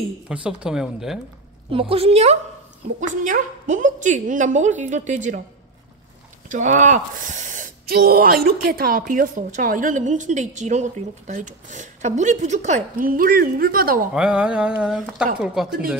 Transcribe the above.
벌써부터 매운데? 먹고 싶냐? 먹고 싶냐? 못 먹지. 난 먹을 수 있어, 돼지라. 자, 쭈아 이렇게 다 비볐어. 자, 이런데 뭉친 데 있지. 이런 것도 이렇게 다 해줘. 자, 물이 부족해. 물 받아와. 아니, 아니, 아니, 아니. 딱 좋을 것 같은데. 근데.